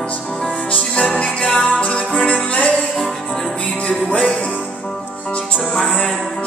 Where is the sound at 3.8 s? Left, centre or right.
Left.